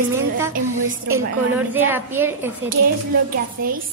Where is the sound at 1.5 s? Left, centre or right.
Centre.